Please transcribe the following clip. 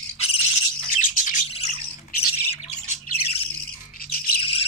(no speech)